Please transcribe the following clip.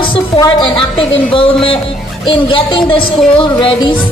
Support and active involvement in getting the school ready.